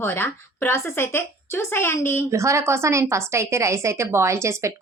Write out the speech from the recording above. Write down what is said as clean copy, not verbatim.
పులిహోర process అయితే చూసేయండి. పులిహోర కోసం నేను ఫస్ట్ అయితే రైస్ అయితే బాయిల్ చేసి.